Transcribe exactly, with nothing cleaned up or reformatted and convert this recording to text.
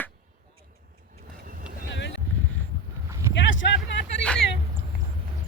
क्या शॉट मारता रे?